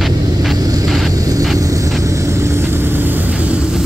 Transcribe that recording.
(no speech)